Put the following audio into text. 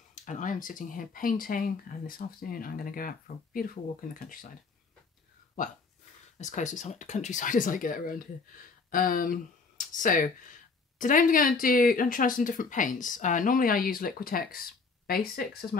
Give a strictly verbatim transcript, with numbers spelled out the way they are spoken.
And I am sitting here painting, and this afternoon I'm going to go out for a beautiful walk in the countryside. Well, as close to countryside as I get around here. Um, so today I'm going to do and try some different paints. Uh, normally I use Liquitex Basics as my